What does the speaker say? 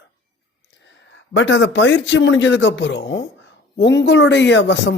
But அதை பயிற்சி முடிஞ்சதுக்கப்புறம் உங்களுடைய வசம்.